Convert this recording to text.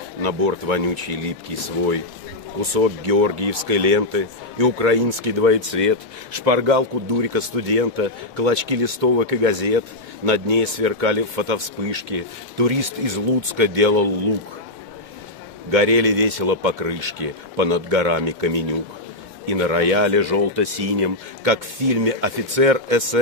на борт вонючий липкий свой. Кусок георгиевской ленты и украинский двоецвет, шпаргалку дурика-студента, клочки листовок и газет, над ней сверкали фотовспышки, турист из Луцка делал лук. Горели весело покрышки понад горами каменюк. И на рояле желто-синем, как в фильме «Офицер СС».